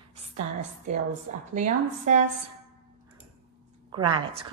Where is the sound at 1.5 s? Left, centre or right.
Right.